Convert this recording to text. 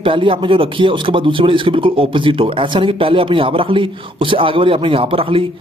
पहली आपने जो रखी है उसके बाद दूसरी वाली इसके बिल्कुल ऑपोजिट हो। ऐसा नहीं कि पहले आपने यहाँ पर रख ली, उससे आगे वाली आपने यहाँ पर रख ली।